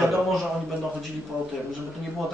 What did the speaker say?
Wiadomo, że oni będą chodzili po tym, żeby to nie było.